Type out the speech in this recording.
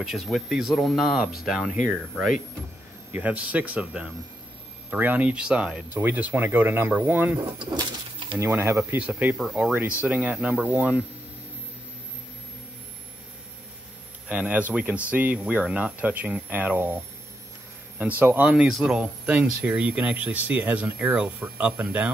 Which is with these little knobs down here, right? You have 6 of them, 3 on each side. So we just want to go to number 1, and you want to have a piece of paper already sitting at number 1. And as we can see, we are not touching at all. And so on these little things here, you can actually see it has an arrow for up and down.